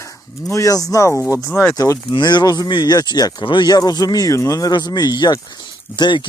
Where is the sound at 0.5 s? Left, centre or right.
Left.